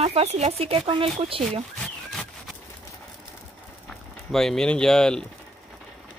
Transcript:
Más fácil así que con el cuchillo. Vaya, miren ya el.